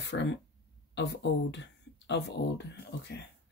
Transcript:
From of old. Of old. Okay.